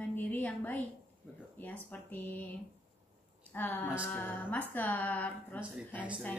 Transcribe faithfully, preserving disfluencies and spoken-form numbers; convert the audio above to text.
Diri yang baik. Betul. Ya, seperti uh, Masker. Masker, terus hand Sanitizer.